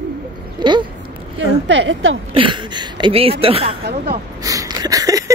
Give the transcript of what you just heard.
Che è un tè, Hai visto? Lo do.